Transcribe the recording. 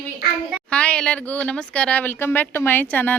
Hi, ಎಲ್ಲರಿಗೂ ನಮಸ್ಕಾರ. Welcome back to my channel.